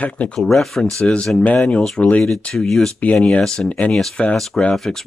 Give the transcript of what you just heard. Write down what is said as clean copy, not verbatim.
Technical references and manuals related to USB NES and NES Fast Graphics.